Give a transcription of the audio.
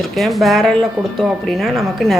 இருக்கேன். பேரலில் கொடுத்தோம் அப்படின்னா நமக்கு.